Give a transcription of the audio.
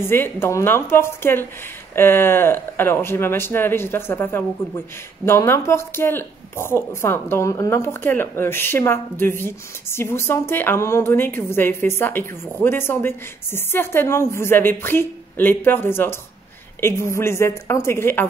Dans n'importe quel... Alors, j'ai ma machine à laver, j'espère que ça va pas faire beaucoup de bruit. Dans n'importe quel schéma de vie, si vous sentez à un moment donné que vous avez fait ça et que vous redescendez, c'est certainement que vous avez pris les peurs des autres et que vous vous les êtes intégrées à